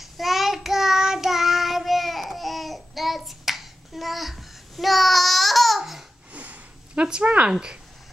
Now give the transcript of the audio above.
Like a diamond in the sky. No, no. What's wrong?